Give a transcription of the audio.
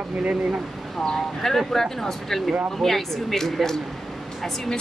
आप मिले नहीं ना। कल मैं पूरा दिन हॉस्पिटल में थी, मम्मी आईसीयू में थी ना, आईसीयू में।